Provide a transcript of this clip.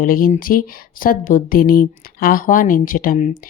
తొలగించి సద్బుద్ధిని ఆహ్వానించటం.